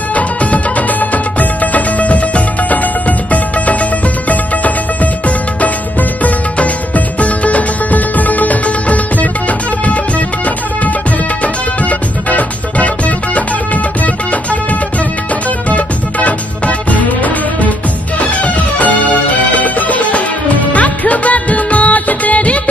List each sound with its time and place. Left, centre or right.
0.1 s music: left
7.2 s music: left
11.4 s music: left
20.7 s music of bollywood: left